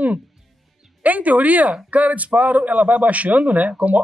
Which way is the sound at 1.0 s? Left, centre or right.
Right.